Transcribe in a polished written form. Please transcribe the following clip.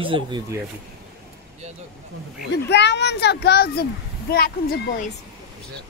The brown ones are girls, the black ones are boys. Is it?